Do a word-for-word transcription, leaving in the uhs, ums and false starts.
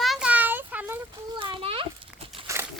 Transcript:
Guys, നമ്മൾ പോവാണ്.